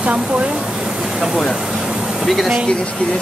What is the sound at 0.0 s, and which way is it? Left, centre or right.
Speech, right.